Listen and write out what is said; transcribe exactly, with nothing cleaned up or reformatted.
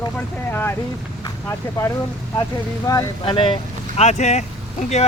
પણ છે, આ હરીશ, આ છે પારુલ, આ છે વિમલ અને આ છે શું કહેવાય.